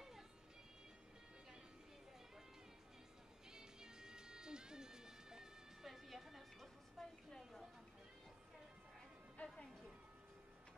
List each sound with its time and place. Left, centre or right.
3.4 s music: centre
5.9 s music: centre
7.0 s a sound: centre
9.4 s music: left